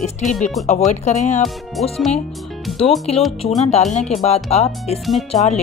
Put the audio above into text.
Steel बिल्कुल avoid करें आप। उसमें 2 किलो चूना डालने के बाद आप इसमें 4